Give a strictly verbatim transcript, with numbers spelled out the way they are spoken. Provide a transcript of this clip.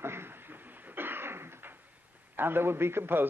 And they would be composed.